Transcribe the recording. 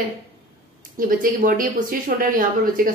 ये बच्चे की बॉडी है, पोस्टीरियर शोल्डर, यहाँ पर बच्चे का।